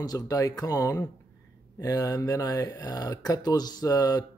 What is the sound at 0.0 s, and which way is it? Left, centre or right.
Speech, left.